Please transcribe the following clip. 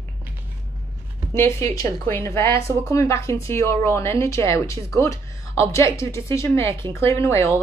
Near future, the Queen of Air. So we're coming back into your own energy, which is good. Objective decision making, clearing away all